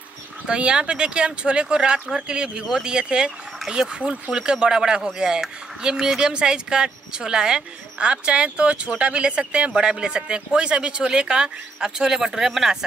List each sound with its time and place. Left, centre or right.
0.5 s speech: centre
3.3 s a sound: centre
3.7 s speech: centre